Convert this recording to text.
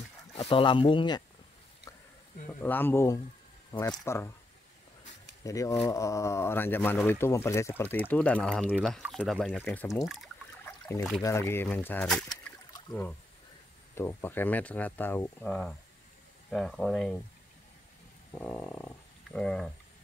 Atau lambungnya, lambung, leper. Jadi orang zaman dulu itu mempercayai seperti itu dan alhamdulillah sudah banyak yang sembuh. Ini juga lagi mencari. Tuh pakai met nggak tahu. Ah, nah, koneng. Oh. Nah.